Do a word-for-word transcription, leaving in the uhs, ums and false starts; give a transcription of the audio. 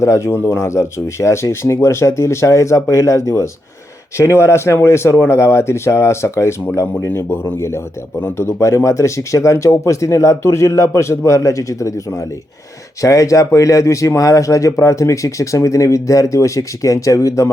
पंधरा जून दोन हजार चोवीस या शैक्षणिक वर्षातील शाळेचा पहिलाच दिवस शनिवार असल्यामुळे सर्व गावातील शाळा सकाळीच मुलामुलींनी भरून गेल्या होत्या. परंतु दुपारी मात्र शिक्षकांच्या उपस्थितीने लातूर जिल्हा परिषद भरल्याचे चित्र दिसून आले. शाळेच्या पहिल्या दिवशी महाराष्ट्र राज्य प्राथमिक शिक्षक समितीने विद्यार्थी व शिक्षक यांच्या विविध.